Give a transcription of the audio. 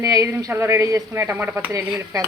5 నిమిషాల్లో రెడీ చేసుకునే టమాటా పచ్చడి ఎండుమిరపకాయలు.